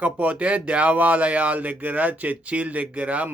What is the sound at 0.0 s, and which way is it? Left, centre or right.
Speech, right.